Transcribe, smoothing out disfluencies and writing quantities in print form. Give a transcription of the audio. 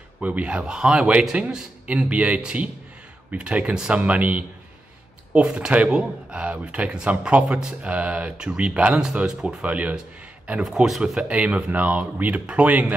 Where we have high weightings in BAT, we've taken some money off the table, we've taken some profits to rebalance those portfolios, and of course with the aim of now redeploying.